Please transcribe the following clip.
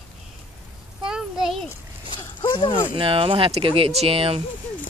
I don't know. I'm going to have to go get Jim.